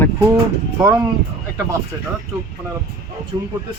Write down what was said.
খুব গরম একটা বাচ্চা এটা, চোখ মানে জুম করতেছে।